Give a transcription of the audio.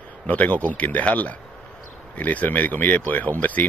No tengo con quién dejarla. Y le dice el médico: mire, pues a un vecino.